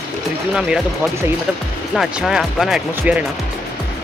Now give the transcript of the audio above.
Review ना मेरा तो बहुत ही सही है, मतलब इतना अच्छा है आपका ना एटमोसफियर है ना।